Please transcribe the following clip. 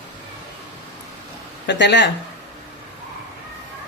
பார்த்தல.